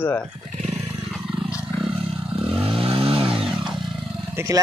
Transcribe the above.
ଦେଖିଲା।